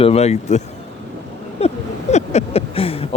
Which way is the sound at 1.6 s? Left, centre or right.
Left.